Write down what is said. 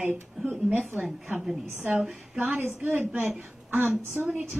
Houghton Mifflin Company. So God is good, but so many times.